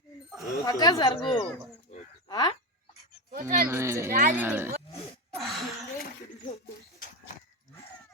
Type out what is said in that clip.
పక్క జరుగు. ఆ? ఏం కాదు.